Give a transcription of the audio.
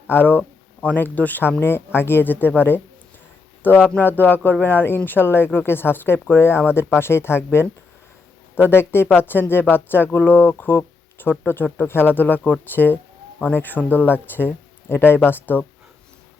আরও অনেক দূর সামনে আগিয়ে যেতে পারে। তো আপনারা দোয়া করবেন আর ইনশাল্লাহ এগ্রোকে সাবস্ক্রাইব করে আমাদের পাশেই থাকবেন। তো দেখতেই পাচ্ছেন যে বাচ্চাগুলো খুব ছোট্ট ছোট্ট খেলাধুলা করছে, অনেক সুন্দর লাগছে, এটাই বাস্তব।